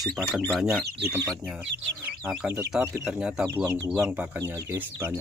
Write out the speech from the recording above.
Pakan banyak di tempatnya, akan tetapi ternyata buang-buang pakannya guys, banyak.